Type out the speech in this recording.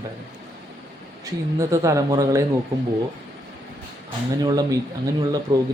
പക്ഷേ ഇന്നത്തെ തലമുറകളെ നോക്കുമ്പോൾ അങ്ങനെയുള്ള.